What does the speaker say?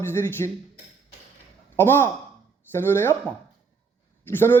Bizler için. Ama sen öyle yapma. Çünkü sen öyle